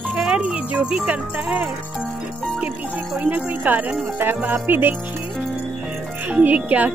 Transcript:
खैर ये जो भी करता है इसके पीछे कोई ना कोई कारण होता है। अब आप ही देखिए ये क्या।